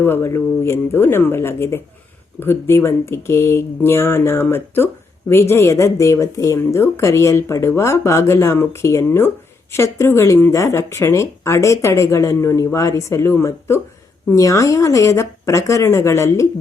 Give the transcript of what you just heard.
ಕಾಪಾಡುವವಳು ಎಂದು ನಂಬಲಾಗಿದೆ. ಬುದ್ಧಿವಂತಿಕೆ, ಜ್ಞಾನ ಮತ್ತು ವಿಜಯದ ದೇವತೆ ಎಂದು ಕರೆಯಲ್ಪಡುವ ಬಾಗಲಾಮುಖಿಯನ್ನು ಶತ್ರುಗಳಿಂದ ರಕ್ಷಣೆ, ಅಡೆತಡೆಗಳನ್ನು ನಿವಾರಿಸಲು ಮತ್ತು ನ್ಯಾಯಾಲಯದ ಪ್ರಕರಣಗಳಲ್ಲಿ.